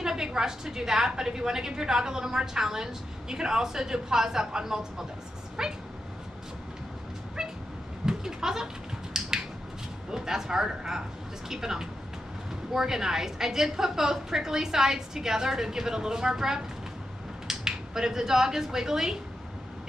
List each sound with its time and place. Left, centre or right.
0.0 s a woman's voice: centre
7.4 s cat: centre
8.0 s goat: centre
9.1 s a sound: centre
10.1 s a woman's voice: centre